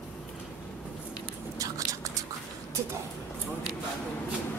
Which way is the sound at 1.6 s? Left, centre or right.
Right.